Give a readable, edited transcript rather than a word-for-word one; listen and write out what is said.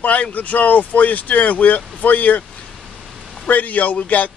Volume control for your steering wheel, for your radio. We've got